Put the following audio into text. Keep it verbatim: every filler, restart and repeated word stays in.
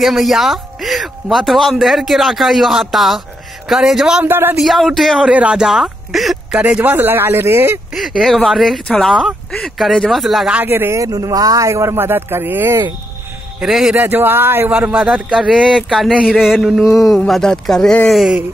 मैया मथवा में धर के रखा यो हाथा करेजवा में दर्द दिया उठे हो रे राजा, करेजवा से लगा ले रे एक बार रे छोड़ा, करेजवा से लगा के रे नुनुआ एक बार मदद करे रे हिरजवा, एक बार मदद करे कने ही रे नुनू मदद करे।